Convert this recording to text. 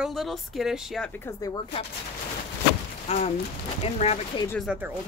A little skittish yet because they were kept in rabbit cages at their old